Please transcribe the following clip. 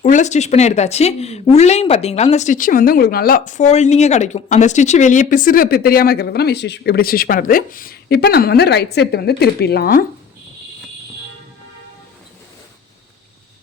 உள்ளே ஸ்டிச் பண்ணி எடுத்தாச்சு. உள்ளேயும் பார்த்தீங்களா அந்த ஸ்டிச் வந்து உங்களுக்கு நல்லா ஃபோல்டிங்காக கிடைக்கும். அந்த ஸ்டிச் வெளியே பிசுறு தெரியாமல் இருக்கிறது நம்ம ஸ்டிச் எப்படி ஸ்டிச் பண்ணுறது. இப்போ நம்ம வந்து ரைட் சைடு வந்து திருப்பிடலாம்.